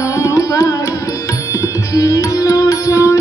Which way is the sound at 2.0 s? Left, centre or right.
Left.